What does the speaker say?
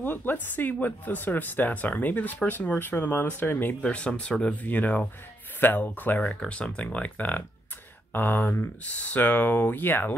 Let's see what the sort of stats are. Maybe this person works for the monastery. Maybe there's some sort of, you know, fell cleric or something like that. So yeah,